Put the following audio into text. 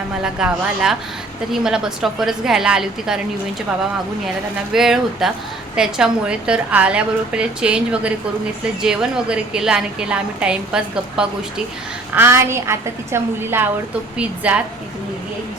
मला गावाला. तर ही मला बसस्टॉपवरच घ्यायला आली होती, कारण युएनचे बाबा मागून यायला त्यांना वेळ होता त्याच्यामुळे. तर आल्याबरोबर पहिले चेंज वगैरे करून घेतलं, जेवण वगैरे केलं आणि केलं आम्ही टाईमपास, गप्पा गोष्टी. आणि आता तिच्या मुलीला आवडतो पिझ्झा. तिची मुलगी आहे.